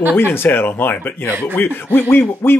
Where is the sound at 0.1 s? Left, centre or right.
Left.